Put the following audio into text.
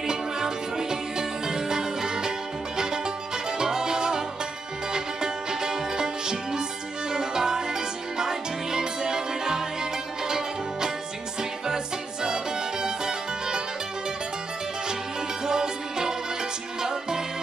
Round for you. Oh, she still lies in my dreams every night, sings sweet verses of bliss. She calls me over to the